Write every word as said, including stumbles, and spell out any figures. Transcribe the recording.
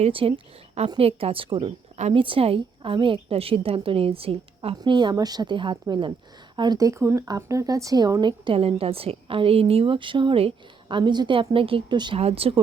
পেরেছেন? আপনি এক কাজ করুন, আমি চাই, আমি একটা সিদ্ধান্ত নিয়েছি, আপনি আমার সাথে হাত মেলান। আর দেখুন, আপনার কাছে অনেক ট্যালেন্ট আছে, আর এই নিউ ইয়র্ক শহরে আমি যদি আপনাকে একটু সাহায্য।